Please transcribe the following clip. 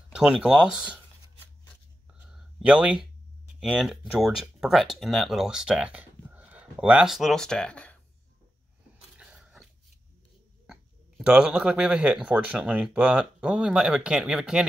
Tony Gloss, Yelly, and George Brett in that little stack. Last little stack. Doesn't look like we have a hit, unfortunately, but oh, we might have a candy. We have a candy.